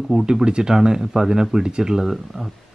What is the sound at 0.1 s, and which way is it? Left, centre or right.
Speech, centre.